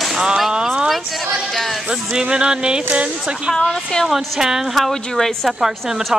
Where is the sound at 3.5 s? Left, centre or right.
Centre.